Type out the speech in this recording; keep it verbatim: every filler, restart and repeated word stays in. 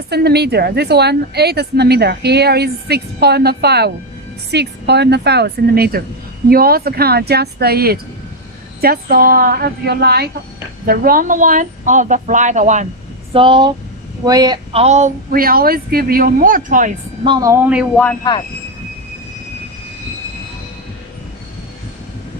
Centimeter. This one eight centimeter. Here is six point five, six point five centimeter. You also can adjust it, just uh, as you like, the round one or the flat one. So we all we always give you more choice, not only one type.